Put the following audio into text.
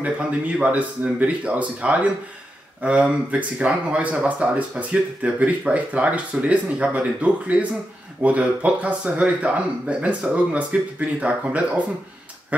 Der Pandemie war das ein Bericht aus Italien, wegen die Krankenhäuser, was da alles passiert. Der Bericht war echt tragisch zu lesen. Ich habe mir den durchgelesen oder Podcaster höre ich da an. Wenn es da irgendwas gibt, bin ich da komplett offen.